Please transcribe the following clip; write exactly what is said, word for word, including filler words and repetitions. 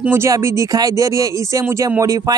मुझे अभी दिखाई दे रही है, इसे मुझे मॉडिफाई।